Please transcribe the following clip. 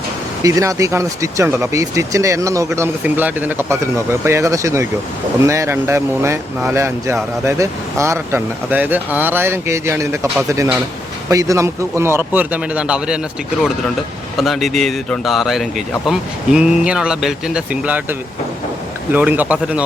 ഇതിനകത്ത് ഈ കാണുന്ന സ്റ്റിച്ച് ഉണ്ടല്ലോ, അപ്പോൾ ഈ സ്റ്റിച്ചിന്റെ എണ്ണം നോക്കിയിട്ട് നമുക്ക് സിമ്പിളായിട്ട് ഇതിന്റെ കപ്പാസിറ്റി നോക്കാം. ഇപ്പോൾ ഏകദേശം ഇത് നോക്കിയോ, 1 2 3 4 5 6, അതായത് 6 ടണ്ണ്, അതായത് 6000 kg ആണ് ഇതിന്റെ കപ്പാസിറ്റി എന്നാണ്. അപ്പോൾ ഇത് നമുക്ക് ഒന്ന് ഉറപ്പ് വരുത്താൻ വേണ്ടി ദാണ്ട് അവർ തന്നെ സ്റ്റിക്കർ കൊടുത്തിട്ടുണ്ട്. അപ്പോൾ ദാണ്ട് ഇത് ചെയ്തിട്ടുണ്ട് 6000 kg. അപ്പം ഇങ്ങനെയുള്ള ബെൽറ്റിന്റെ സിമ്പിളായിട്ട് ലോഡിങ് കപ്പാസിറ്റി.